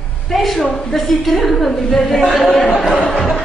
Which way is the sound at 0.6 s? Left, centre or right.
Centre.